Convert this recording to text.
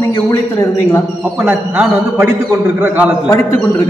நீங்க ஊழியத்துல இருந்தீங்களா? அப்ப நான் வந்து படித்துக் கொண்டிருக்கிற காலத்துல. படித்துக் கொண்டிருக்கிற.